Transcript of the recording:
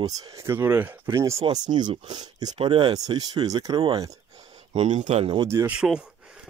Вот, которая принесла снизу, испаряется и все, и закрывает моментально. Вот где я шел.